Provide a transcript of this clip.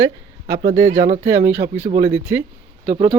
আপনাদের জানাতে আমি সব কিছু বলে দিচ্ছি। তো প্রথম।